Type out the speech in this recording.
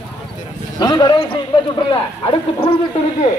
இது கடைசி இந்த சுற்றுல. அடுத்து பூஞ்சிட்டு இருக்கு.